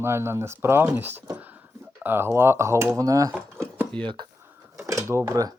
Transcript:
Несправність, а головне, як добре.